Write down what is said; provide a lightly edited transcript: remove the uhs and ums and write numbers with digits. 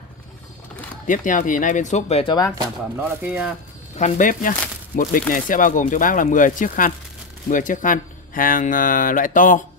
Tiếp theo thì nay bên shop về cho bác sản phẩm đó là cái khăn bếp nhá. Một bịch này sẽ bao gồm cho bác là 10 chiếc khăn, 10 chiếc khăn, hàng loại to.